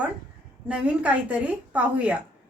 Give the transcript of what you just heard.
नवीन काहीतरी पाहूया.